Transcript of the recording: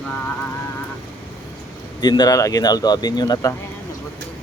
General Aguinaldo Avenue na ta.